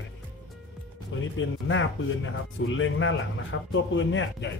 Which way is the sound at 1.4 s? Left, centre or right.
Left.